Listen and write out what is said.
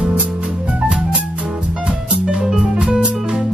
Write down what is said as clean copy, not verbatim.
(no speech)